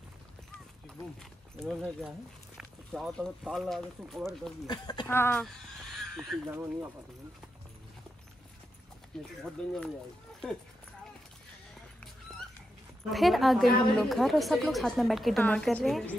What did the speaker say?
इन्होंने क्या है, चारों तरफ तार लगा के इसको कवर कर दिया। हाँ। इससे जानवर नहीं आ पाते हैं, नहीं तो बहुत डेंजर हो जाएगा। फिर आ गए हम लोग घर और सब लोग साथ में बैठ के डिनर कर रहे हैं।